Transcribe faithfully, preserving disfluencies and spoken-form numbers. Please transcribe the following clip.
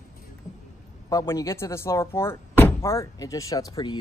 But when you get to this lower port part, it just shuts pretty easily.